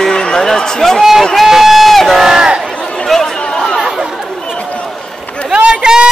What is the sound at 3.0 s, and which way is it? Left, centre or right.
Chatter, centre.